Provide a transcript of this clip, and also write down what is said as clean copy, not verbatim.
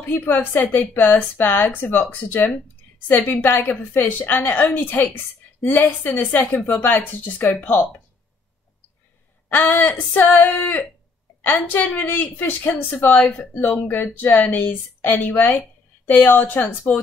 People have said they burst bags of oxygen, so they've been bagging up a fish, and it only takes less than a second for a bag to just go pop. And generally fish can survive longer journeys anyway. They are transported.